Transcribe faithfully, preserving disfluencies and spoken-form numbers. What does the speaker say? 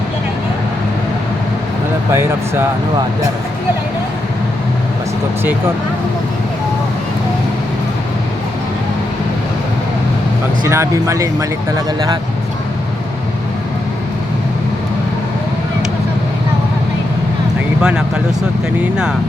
Wala, pahirap sa ano, water. Pasikot-sikot. Pag sinabi mali, mali talaga lahat. Ang iba nakalusot kanina.